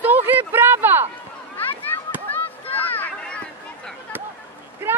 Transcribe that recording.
Suchy prawa!